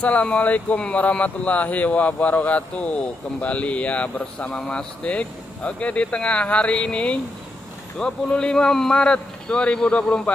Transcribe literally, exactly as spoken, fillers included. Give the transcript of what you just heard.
Assalamualaikum warahmatullahi wabarakatuh. Kembali ya bersama Mas Dik. Oke, di tengah hari ini dua puluh lima Maret dua ribu dua puluh empat.